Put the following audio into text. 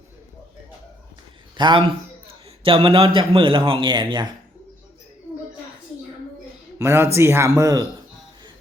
ถาม เจ้ามานอนจักมื้อละห้องแอร์เนี่ย บ่จัก 4-5 มื้อ มานอน 4-5 มื้อ